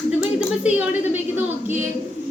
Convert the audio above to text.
ഇതുമ്മ Zion ഇതുമ്മേക്ക് നോക്കിയേ.